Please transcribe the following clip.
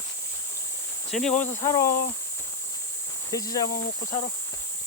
제니 거기서 살아. 돼지 잡아먹고 살아.